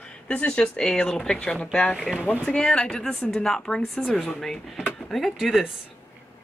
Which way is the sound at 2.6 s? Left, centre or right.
Centre.